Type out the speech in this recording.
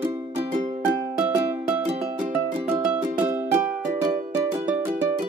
(no speech)